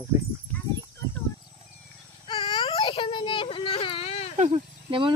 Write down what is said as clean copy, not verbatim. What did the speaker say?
मुझे भी देखना है।